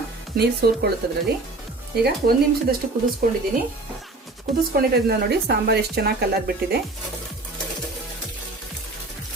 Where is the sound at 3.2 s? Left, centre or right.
Right.